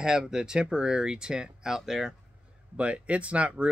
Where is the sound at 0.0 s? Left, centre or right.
Centre.